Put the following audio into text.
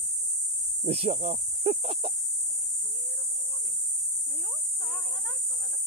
Nasya ka. Ngayon? Sa aking anak?